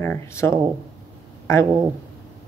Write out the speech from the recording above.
So I will.